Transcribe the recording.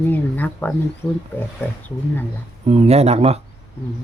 น้นหนักว่ามัน 08 80 นั่นล่ะ ยายหนักเนาะ